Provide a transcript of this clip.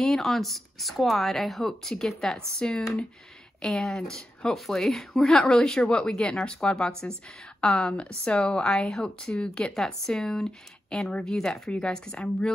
Being on Squad, I hope to get that soon, and hopefully, we're not really sure what we get in our Squadboxes. So I hope to get that soon and review that for you guys, because I'm